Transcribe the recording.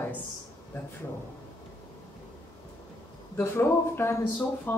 That flow. The flow of time is so fast.